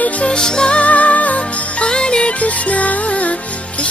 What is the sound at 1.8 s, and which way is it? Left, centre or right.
Music, left.